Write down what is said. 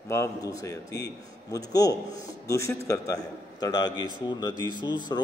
माम दूषयति, मुझको दूषित करता है। तडागेषु नदीषु।